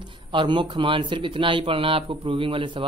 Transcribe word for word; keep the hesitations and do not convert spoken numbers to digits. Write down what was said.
और मुख्य मान, सिर्फ इतना ही पढ़ना है आपको प्रूविंग वाले सवाल।